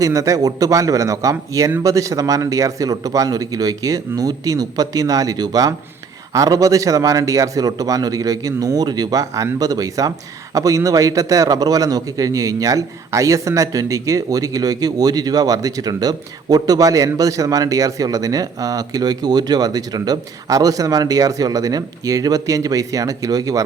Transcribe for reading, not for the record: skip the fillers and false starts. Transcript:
ഇന്നത്തെ ഒട്ടുപാലിന്റെ വില നോക്കാം. 80% DRCയിൽ ഒട്ടുപാലിന് ഒരു കിലോയ്ക്ക് 134 രൂപ. 60% DRCയിൽ ഒട്ടുപാലിന് ഒരു കിലോയ്ക്ക് 100 രൂപ 50 പൈസ. അപ്പോൾ ഇന്ന് വൈകിട്ടത്തെ റബ്ബർ വില നോക്കിക്കഴിഞ്ഞ് കഴിഞ്ഞാൽ ISNR 20ക്ക് ഒരു കിലോയ്ക്ക് 1 രൂപ വർദ്ധിച്ചിട്ടുണ്ട്. ഒട്ടുപാൽ 80% DRC ഉള്ളതിന് കിലോയ്ക്ക് 1 രൂപ വർദ്ധിച്ചിട്ടുണ്ട്. 60% DRC ഉള്ളതിന് 75 പൈസയാണ് കിലോയ്ക്ക്.